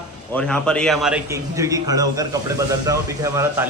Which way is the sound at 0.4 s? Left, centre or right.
Centre.